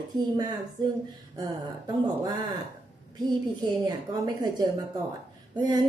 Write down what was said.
ที่มาก ซึ่ง ต้องบอกว่าพี่พีเคเนี่ยก็ไม่เคยเจอมาก่อน เพราะฉะนั้น